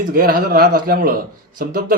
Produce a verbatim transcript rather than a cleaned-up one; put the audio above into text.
गैरहजर राहत असल्यामुळं संतप्त.